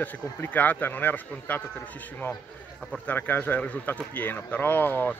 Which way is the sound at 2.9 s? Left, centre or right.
Centre.